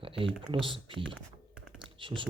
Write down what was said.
그러니까 A 플러스 B 실수.